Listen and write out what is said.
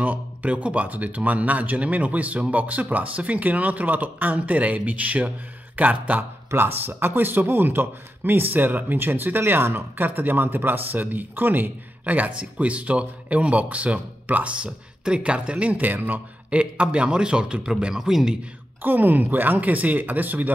Preoccupato, ho detto mannaggia, nemmeno questo è un box plus, finché non ho trovato Ante Rebic, carta plus. A questo punto, mister Vincenzo Italiano, carta diamante plus di Koné. Ragazzi, questo è un box plus, tre carte all'interno e abbiamo risolto il problema. Quindi comunque, anche se adesso vi